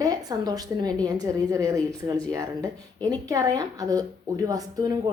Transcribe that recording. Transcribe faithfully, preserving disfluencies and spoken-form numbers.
സന്തോഷത്തിന് വേണ്ടി ഞാൻ ചെറിയ ചെറിയ റീൽസുകൾ ചെയ്യാറുണ്ട്. എനിക്കറിയാം അത് ഒരു വസ്തുവിനും.